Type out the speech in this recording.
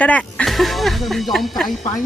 ก็ได้ มึงยอมไกลไป